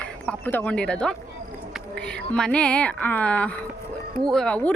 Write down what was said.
ಪಾಪು ತೊಗೊಂಡಿರೋದು. ಮನೆ ಊರು.